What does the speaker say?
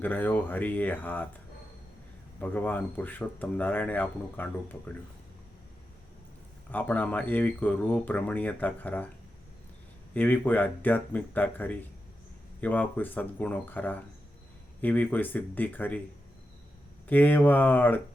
ગ્રહ્યો હરિએ હાથ. ભગવાન પુરુષોત્તમ નારાયણે આપણું કાંડું પકડ્યું. આપણામાં એવી કોઈ રૂપ રમણીયતા ખરા? એવી કોઈ આધ્યાત્મિકતા ખરી? એવા કોઈ સદ્ગુણો ખરા? એવી કોઈ સિદ્ધિ ખરી? કેવળ.